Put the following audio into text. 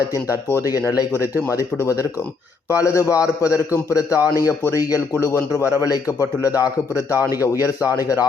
தற்போதைய நிலை குறித்து மதிப்பிடுவதற்கும் பழுது பார்ப்பதற்கும் பிரித்தானிய பொறியியல் குழு ஒன்று வரவழைக்கப்பட்டுள்ளதாக பிரித்தானிய உயர்ஸ்தானிகர்.